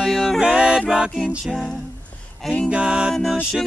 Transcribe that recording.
Your red rocking chair ain't got no sugar.